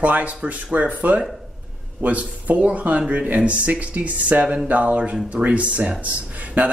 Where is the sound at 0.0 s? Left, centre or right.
Right.